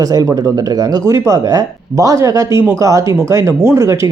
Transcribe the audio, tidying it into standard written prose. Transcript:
செயல்பட்டு வந்துட்டு இருக்காங்க. குறிப்பாக பாஜக, திமுக, அதிமுக இந்த மூன்று கட்சிகள்.